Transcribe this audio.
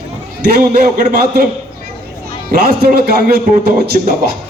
దేవుందే ఒకటి మాత్రం రాష్ట్రంలో కాంగ్రెస్ ప్రభుత్వం వచ్చిందబ్బా.